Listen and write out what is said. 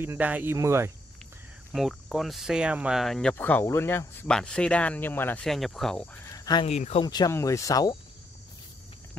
Hyundai i10, một con xe mà nhập khẩu luôn nhá, bản sedan nhưng mà là xe nhập khẩu 2016.